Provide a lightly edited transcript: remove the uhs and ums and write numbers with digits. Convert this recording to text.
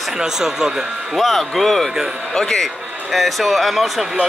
And also a vlogger. Wow, good. Good. Okay, so I'm also a vlogger.